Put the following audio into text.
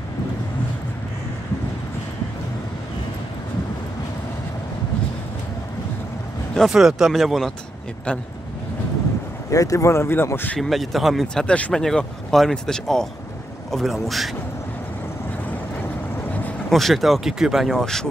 Ja, fölöttem megy a vonat éppen. Ja, itt van a villamos megy itt a 37-es, megy a 37-es A. A villamos. Most érte, aki Kőbánya alsó.